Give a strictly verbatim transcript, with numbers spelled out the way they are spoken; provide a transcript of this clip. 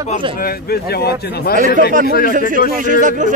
Że wy działacie na Ale to pan mówi, że się czuje się zagrożeni.